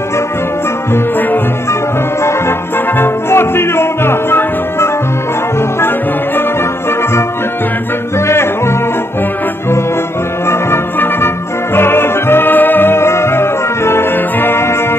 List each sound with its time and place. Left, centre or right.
3.0 s music: left
8.3 s music: left
10.4 s music: left